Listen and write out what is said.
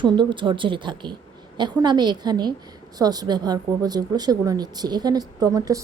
সুন্দর ঝরঝরে থাকে। এখন আমি এখানে সস ব্যবহার করব যেগুলো, সেগুলো নিচ্ছি। এখানে টমেটো।